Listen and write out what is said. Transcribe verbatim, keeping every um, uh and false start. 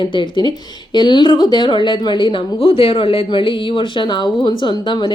ಅಂತ ಹೇಳ್ತೀನಿ. ಎಲ್ರಿಗೂ ದೇವ್ರು ಒಳ್ಳೇದು ಮಾಡಲಿ, ನಮಗೂ ದೇವ್ರು ಒಳ್ಳೇದು ಮಾಡಲಿ. ಈ ವರ್ಷ ನಾವು ಒಂದು ಸ್ವಂತ ಮನೆ.